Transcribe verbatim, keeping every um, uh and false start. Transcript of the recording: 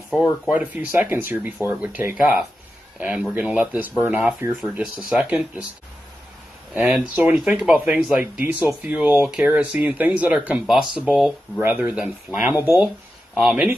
For quite a few seconds here before it would take off. And we're gonna let this burn off here for just a second. Just And so when you think about things like diesel fuel, kerosene, things that are combustible rather than flammable, um, anything